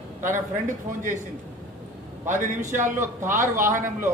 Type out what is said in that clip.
తన ఫ్రెండ్కి ఫోన్ చేసింది. 10 నిమిషాల్లో థార్ వాహనంలో.